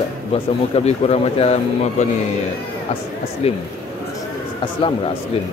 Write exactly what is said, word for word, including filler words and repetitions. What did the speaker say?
Bahasa muka lebih kurang macam apa ni, As, Aslim. Aslam ke Aslim?